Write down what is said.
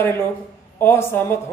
लोग असहमत।